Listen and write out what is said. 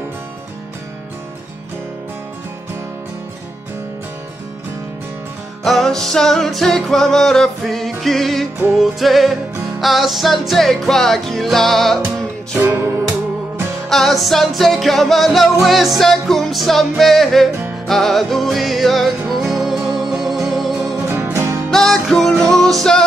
Asante kwa marafiki wote, asante kwa kila mtu, asante kama naweza kumsamehe adui yangu na kulusa.